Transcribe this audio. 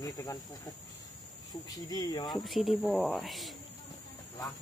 Ini dengan pupuk subsidi ya. Subsidi, bos.